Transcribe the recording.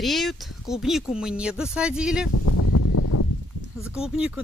Реют. Клубнику мы не досадили. За клубнику